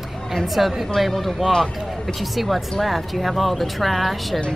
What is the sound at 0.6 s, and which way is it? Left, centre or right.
Speech, centre.